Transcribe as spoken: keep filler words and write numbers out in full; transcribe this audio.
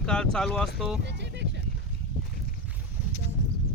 काळ चालू असतो.